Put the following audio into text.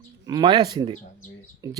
Maya Shinde.